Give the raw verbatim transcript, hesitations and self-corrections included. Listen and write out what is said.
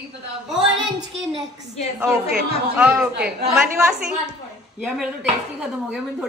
Orange के next. Okay okay Manivasi. यार मेरा तो टेस्ट ही खत्म हो गया, मैं।